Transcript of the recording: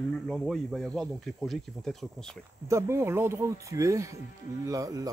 L'endroit où il va y avoir donc les projets qui vont être construits. D'abord, l'endroit où tu es, la